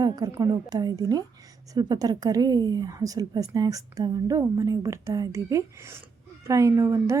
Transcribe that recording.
ಕರ್ಕೊಂಡು ಹೋಗ್ತಾ ಇದ್ದೀನಿ. ಸ್ವಲ್ಪ ತರಕಾರಿ, ಸ್ವಲ್ಪ ಸ್ನ್ಯಾಕ್ಸ್ ತಗೊಂಡು ಮನೆಗೆ ಬರ್ತಾ ಇದ್ದೀವಿ. ಇನ್ನು ಒಂದು.